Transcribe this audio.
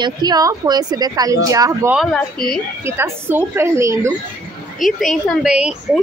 Aqui, ó, com esse detalhe de argola aqui, que tá super lindo. E tem também o